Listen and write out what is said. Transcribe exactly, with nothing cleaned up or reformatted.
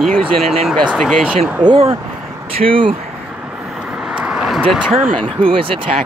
Use in an investigation or to determine who is attacking.